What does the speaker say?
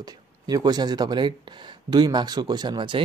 यो question चाहिँ तपाईँलाई 2 मार्क्सको क्वेसनमा चाहिँ।